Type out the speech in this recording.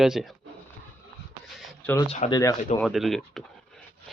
আছে, চলো ছাদে দেখাই তোমাদেরকে একটু।